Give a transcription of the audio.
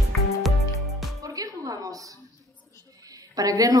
¿Por qué juzgamos? Para creernos.